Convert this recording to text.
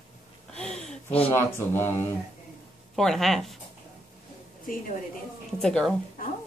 4 months along. 4.5. So you know what it is? It's a girl. Oh.